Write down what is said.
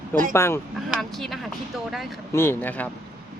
ขนมปัง อาหารคลีนอาหารคีโตได้ค่ะ นี่นะครับ